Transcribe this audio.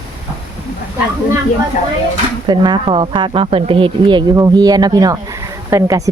เพิ่นมาขอพักเนาะ เพิ่นก็เฮ็ดเวียกอยู่โรงเรียนเนาะพี่น้อง เพิ่นก็สิ